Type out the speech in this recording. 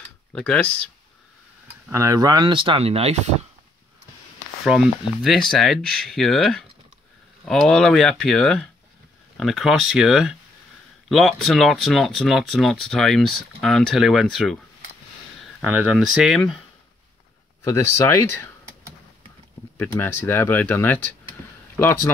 Like this. And I ran the Stanley knife from this edge here all the way up here and across here, lots and lots and lots and lots and lots of times until it went through. And I've done the same for this side. A bit messy there, but I've done it. Lots and